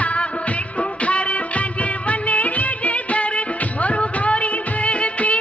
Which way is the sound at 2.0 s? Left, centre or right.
Left.